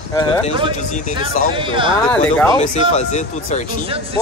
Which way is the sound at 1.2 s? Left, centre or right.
Centre.